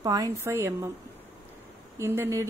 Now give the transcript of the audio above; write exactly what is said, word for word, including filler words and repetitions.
Point five MM. இந்த needle.